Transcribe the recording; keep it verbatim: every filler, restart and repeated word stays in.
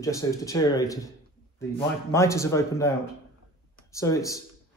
The gesso's deteriorated. The mitres have opened out. So it's